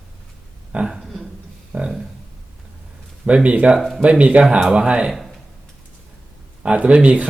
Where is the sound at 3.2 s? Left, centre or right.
Right.